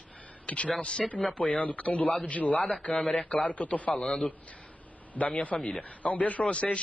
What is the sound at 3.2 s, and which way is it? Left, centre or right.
Speech, left.